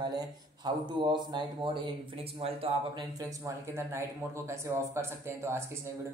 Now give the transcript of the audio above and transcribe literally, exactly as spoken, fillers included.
वाले हैं how to off night mode in Infinix mobile। तो आप अपने इन्फिनिक्स मोबाइल के अंदर नाइट मोड को कैसे ऑफ कर सकते हैं, तो आज की इस नई वीडियो।